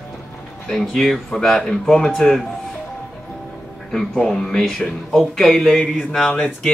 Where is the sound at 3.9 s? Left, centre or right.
Centre.